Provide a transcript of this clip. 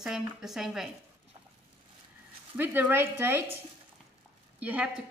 The same way. With the red date, you have to